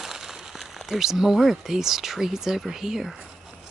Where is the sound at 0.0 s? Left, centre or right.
Centre.